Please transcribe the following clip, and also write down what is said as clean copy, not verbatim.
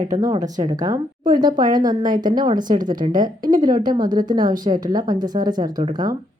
ആയിട്ടൊന്ന് ഉടച്ചെടുക്കാം. ഇപ്പോഴത്തെ പഴം നന്നായി തന്നെ ഉടച്ചെടുത്തിട്ടുണ്ട്. ഇനി ഇതിലോട്ട് മധുരത്തിന് ആവശ്യമായിട്ടുള്ള പഞ്ചസാര ചേർത്ത് കൊടുക്കാം.